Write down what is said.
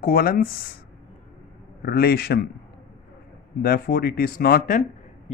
Equivalence relation. Therefore, it is not an